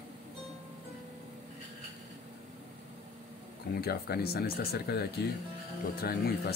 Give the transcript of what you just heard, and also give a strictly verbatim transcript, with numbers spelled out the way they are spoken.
Como que Afganistán está cerca de aquí, lo traen muy fácil.